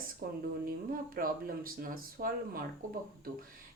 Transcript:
ಬಳಸ್ಕೊಂಡು ನಿಮ್ಮ ಪ್ರಾಬ್ಲಮ್ಸ್ನ ಸಾಲ್ವ್ ಮಾಡ್ಕೋಬಹುದು.